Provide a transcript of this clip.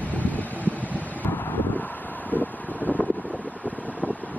(no speech)